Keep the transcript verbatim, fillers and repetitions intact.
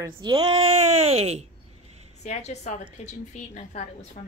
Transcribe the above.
Yay! See, I just saw the pigeon feet and I thought it was from